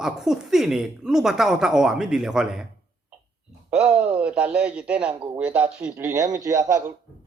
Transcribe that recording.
အခိၣ်သ့ၣ်န့ၣ် လိၣ်ဘၣ်တၢ်အီၣ်တၢ်အီဧါ မ့ၢ်ဒ်လဲၣ်ဃီလဲၣ်. တၢ်လၢယတဲနၤကိးဝဲတၢ်ထွံၣ်ပျုၤန့ၣ် မ့ၢ်ကအသး